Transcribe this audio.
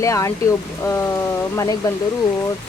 Aunty ಒಬ್ಬ ಮನೆಗೆ ಬಂದವರು.